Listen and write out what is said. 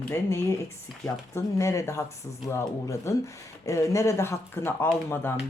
Neyi eksik yaptın, nerede haksızlığa uğradın, nerede hakkını almadan.